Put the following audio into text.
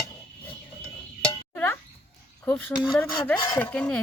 খুব সুন্দরভাবে সেকে নিয়ে।